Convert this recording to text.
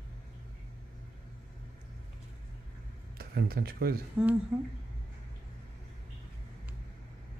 Tá vendo tanta coisa? Uhum.